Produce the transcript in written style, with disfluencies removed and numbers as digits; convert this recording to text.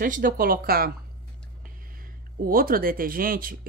Antes de eu colocar o outro detergente,